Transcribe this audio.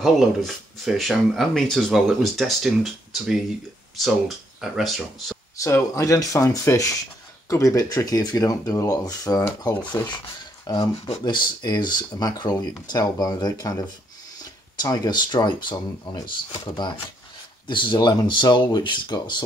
A whole load of fish and meat as well that was destined to be sold at restaurants. So identifying fish could be a bit tricky if you don't do a lot of whole fish, but this is a mackerel. You can tell by the kind of tiger stripes on its upper back. This is a lemon sole, which has got a